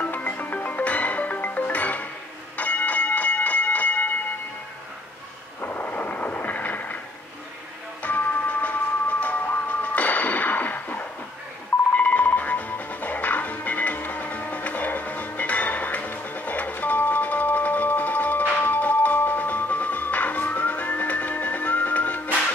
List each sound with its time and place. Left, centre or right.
0.0 s music: left
2.5 s a sound: left
5.6 s thunder: left
8.0 s doorbell: left
9.2 s music: left